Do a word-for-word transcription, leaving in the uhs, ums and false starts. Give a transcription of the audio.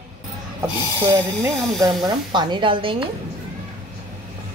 अब इस सोयाबीन में हम गरम गरम पानी डाल देंगे।